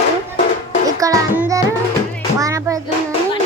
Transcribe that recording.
ఇక్కడ అందరూ వాన పడుతుందని.